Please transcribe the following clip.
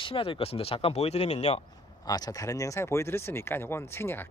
심어야 될 것 같습니다. 잠깐 보여드리면요. 아, 참 다른 영상에 보여드렸으니까 이건 생략할게요.